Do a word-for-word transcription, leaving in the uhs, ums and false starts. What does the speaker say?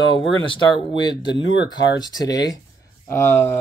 So we're gonna start with the newer cards today. Uh,